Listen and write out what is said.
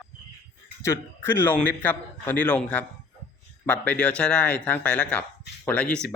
จุดขึ้นลงลิฟต์ครับ ตอนนี้ลงครับ บัตรใบเดียวใช้ได้ทั้งไปและกลับคนละ 20